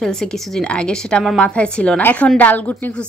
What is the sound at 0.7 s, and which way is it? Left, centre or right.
A woman's voice, centre.